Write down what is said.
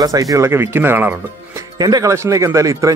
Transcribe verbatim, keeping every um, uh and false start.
സൈറ്റുകളിലൊക്കെ വിൽക്കുന്ന കാണാറുണ്ട്. എന്റെ കളക്ഷനിലേക്ക് എന്തായാലും ഇത്രയും.